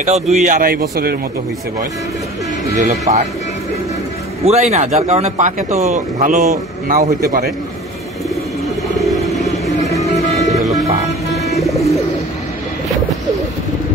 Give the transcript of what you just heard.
এটাও 2-2.5 বছরের মতো হয়েছে বয়স। এই হলো পাক, উড়াই না, যার কারণে পাক এত ভালো নাও হইতে পারে। হলো পাক।